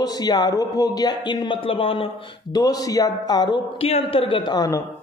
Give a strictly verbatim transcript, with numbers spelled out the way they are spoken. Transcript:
या आरोप हो गया, इन मतलब आना, दोष या आरोप के अंतर्गत आना।